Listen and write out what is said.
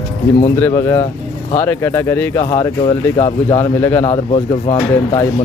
ये मुंदरे वगैरह हर कैटेगरी का, हर क्वालिटी का आपको जानवर मिलेगा नादर बॉयज़ गोट फार्म पे। इंतहाई।